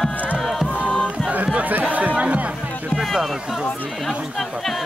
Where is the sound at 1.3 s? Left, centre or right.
Right.